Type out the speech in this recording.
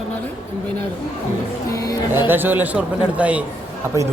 പറഞ്ഞാൽ 50,000, 52,000. ഏകദേശം 1 ലക്ഷം ഉറുപ്പിന്റെ അടുത്തായി. അപ്പോൾ ഇത്.